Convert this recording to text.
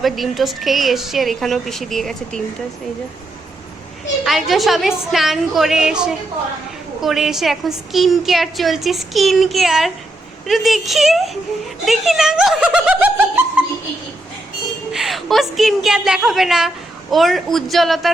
আবার ডিম টোস্ট খেয়েই এসছি, আর এখানেও পিসি দিয়ে গেছে ডিম টোস্ট। এই যে আরেকজন সবে স্নান করে এসে এখন স্কিন কেয়ার চলছে। স্কিন কেয়ার একটু দেখি দেখি না গো। ও স্কিন কেয়ার দেখাবে না, ওর উজ্জ্বলতা।